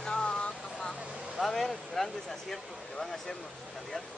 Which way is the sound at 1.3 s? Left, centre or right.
Centre.